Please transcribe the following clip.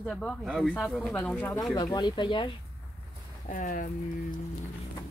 D'abord, et comme ça après on va dans le jardin, on va voir les paillages.